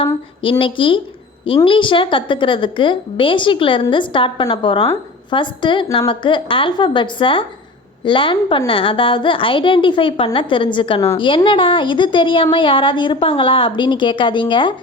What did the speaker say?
இன்னைக்கு இங்கிலீஷை கற்றுக்கிறதுக்கு பேசிக்லேருந்து ஸ்டார்ட் பண்ண போகிறோம். ஃபஸ்ட்டு நமக்கு ஆல்ஃபபெட்ஸை லேர்ன் பண்ண, அதாவது ஐடென்டிஃபை பண்ண தெரிஞ்சுக்கணும். என்னடா இது தெரியாமல் யாராவது இருப்பாங்களா அப்படின்னு கேட்காதீங்க.